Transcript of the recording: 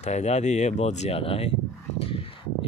تعداد ये बहुत ज़्यादा है।